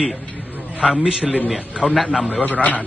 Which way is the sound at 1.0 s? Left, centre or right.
Right.